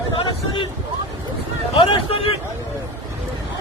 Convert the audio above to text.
Araçtan in. Araçtan in.